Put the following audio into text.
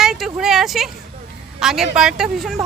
একটু ঘুরে আসি। আগের পার্কটা ভীষণ।